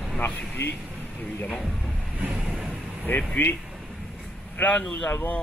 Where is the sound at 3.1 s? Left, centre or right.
Left.